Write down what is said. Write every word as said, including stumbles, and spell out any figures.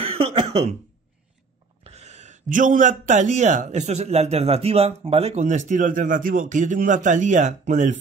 Yo una Talía, esto es la alternativa, ¿vale? Con un estilo alternativo, que yo tengo una Talía con el